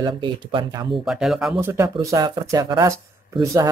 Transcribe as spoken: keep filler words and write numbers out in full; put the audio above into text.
Kehidupan kamu. Padahal kamu sudah berusaha kerja keras, berusaha.